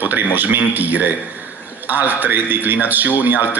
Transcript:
Potremmo smentire altre declinazioni, altre.